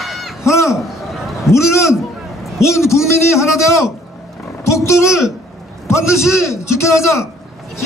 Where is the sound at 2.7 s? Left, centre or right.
Left.